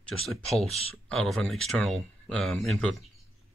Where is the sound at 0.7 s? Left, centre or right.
Centre.